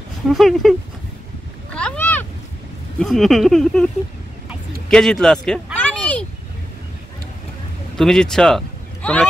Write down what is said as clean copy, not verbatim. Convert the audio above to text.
কে জিতলো আজকে? তুমি জিতছ? তোমরা।